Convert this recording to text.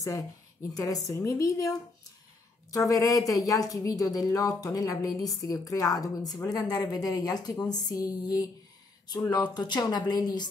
Se interessano i miei video. Troverete gli altri video del lotto nella playlist che ho creato, quindi se volete andare a vedere gli altri consigli sul lotto c'è una playlist.